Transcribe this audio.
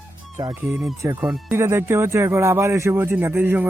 চা খেয়ে নিচ্ছে এখন। এটা দেখতে পাচ্ছি এখন আবার এসে বলছি নেতাজি সংঘ।